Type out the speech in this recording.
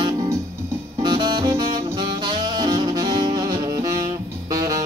(no speech)